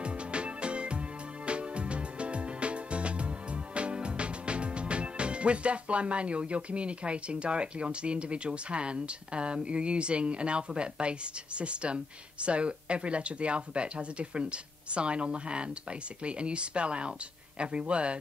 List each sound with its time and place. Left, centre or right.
0.0 s music: right
17.6 s speech: right